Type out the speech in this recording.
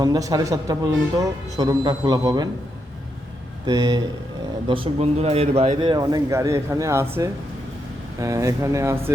সন্ধ্যা 7:30 পর্যন্ত শোরুমটা খোলা পাবেন। তে দর্শক বন্ধুরা, এর বাইরে অনেক গাড়ি এখানে আছে, এখানে আছে।